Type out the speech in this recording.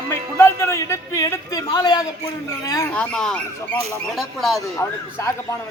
நம்மை குடல் தர இடுப்பி எடுத்து மாலையாக போடுகின்றன. ஆமா, விடக்கூடாது. அவனுக்கு சாகப்பான.